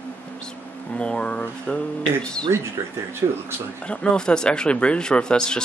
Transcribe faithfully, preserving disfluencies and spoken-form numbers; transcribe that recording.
There's more of those. And it's bridged right there too, it looks like. I don't know if that's actually bridged or if that's just